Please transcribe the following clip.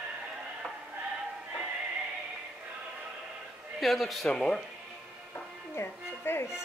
Yeah, it looks similar. Yeah, it's very